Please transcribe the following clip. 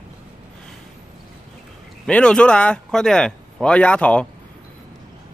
米鲁出来，快点！我要压头。